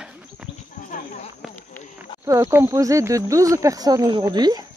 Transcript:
Composé de 12 personnes aujourd'hui.